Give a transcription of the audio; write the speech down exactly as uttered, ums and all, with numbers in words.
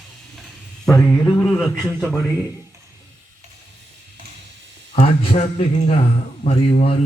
మరి ఇరువురు రక్షించబడి ఆధ్యాత్మికంగా మరి వారు.